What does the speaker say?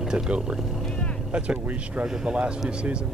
Took over. That's where we struggled the last few seasons.